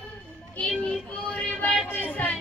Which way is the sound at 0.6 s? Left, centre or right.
Left.